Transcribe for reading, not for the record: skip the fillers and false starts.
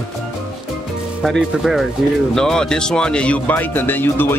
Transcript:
How do you prepare it? Do you? No, this one you bite and then you do what